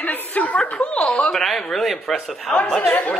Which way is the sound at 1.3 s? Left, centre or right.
Centre.